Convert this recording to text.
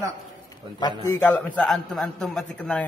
Pasti kalau misal antum-antum pasti kenal.